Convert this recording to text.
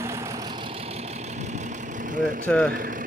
But